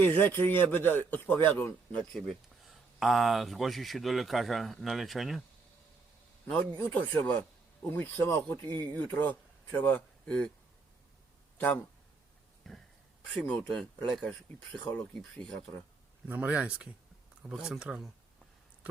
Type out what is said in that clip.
Rzeczy nie będę odpowiadał na ciebie. A zgłosić się do lekarza na leczenie? No jutro trzeba umyć samochód i jutro trzeba tam przyjmą ten lekarz i psycholog i psychiatra. Na Mariańskiej, obok centralu.